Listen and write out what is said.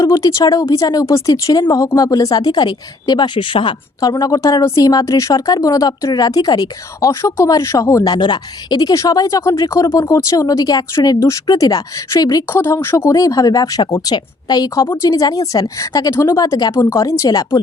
চক্রবর্তী ছাড়া অভিযানে উপস্থিত ছিলেন মহকুমা পুলিশ আধিকারিক দেবাশিস সাহা, ধর্মনগর থানার ওসি হিমাদ্রি সরকার, বন দপ্তরের আধিকারিক অশোক কুমার সহ অন্যান্যরা। এদিকে সবাই যখন বৃক্ষরোপণ করছে, অন্যদিকে এক শ্রেণীর দুষ্কৃতীরা সেই বৃক্ষ ধ্বংস করে এভাবে ব্যবসা করছে। তাই এই খবর যিনি জানিয়েছেন তাকে ধন্যবাদ জ্ঞাপন করেন জেলা পুলিশ।